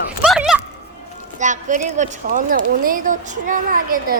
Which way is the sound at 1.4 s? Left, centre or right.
Right.